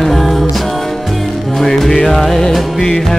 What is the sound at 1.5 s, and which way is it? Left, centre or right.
Music, centre.